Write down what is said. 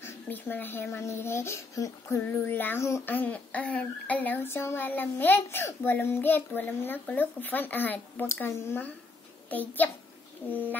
Bismillahirrahmanirrahim. Qul huwallahu ahad, Allahu samad, lam yalid walam yulad walam yakul lahu kufuwan ahad. Bukan mah. Tayyib.